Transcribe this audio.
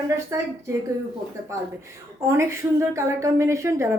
Size, যে কেউ পরতে পারবে। অনেক সুন্দর কালার কম্বিনেশন। যারা